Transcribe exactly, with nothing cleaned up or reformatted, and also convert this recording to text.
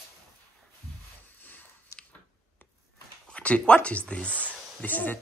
What is, what is this? This is a